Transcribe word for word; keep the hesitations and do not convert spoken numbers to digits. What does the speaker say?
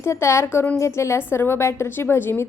इथे तयार करून घेतलेल्या सर्व बॅटरची भजी मी.